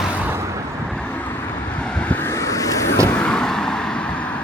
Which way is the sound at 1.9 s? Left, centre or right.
Centre.